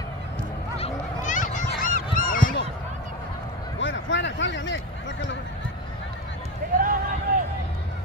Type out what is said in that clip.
Fuera, fuera, sálgame. Sácalo.